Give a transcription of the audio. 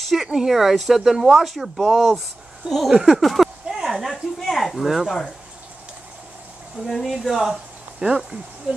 Shit in here. I said, then wash your balls. Yeah, not too bad for a start. We're gonna need the. Yep.